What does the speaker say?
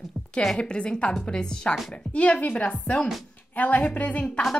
que é representado por esse chakra. E a vibração, ela é representada